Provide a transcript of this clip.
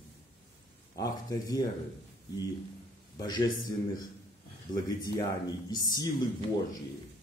Акта веры и божественных благодеяний и силы Божьей.